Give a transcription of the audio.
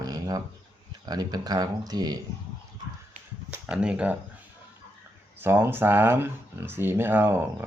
อย่างนี้ครับ อันนี้เป็นค่าคงที่ อันนี้ก็ 2 3 4 ไม่เอา